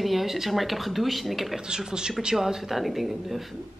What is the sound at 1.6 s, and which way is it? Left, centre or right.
A woman's voice, centre.